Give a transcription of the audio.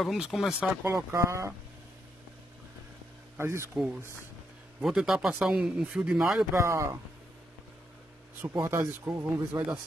Vamos começar a colocar as escovas. Vou tentar passar um fio de nylon para suportar as escovas. Vamos ver se vai dar certo.